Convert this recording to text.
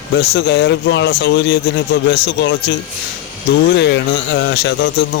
Bus കയറിപ്പോകാനുള്ള സൗകര്യത്തിന് ഇപ്പോൾ bus കുറച്ച് ദൂരെയാണ്. ക്ഷേത്രത്തിൽ നിന്ന്.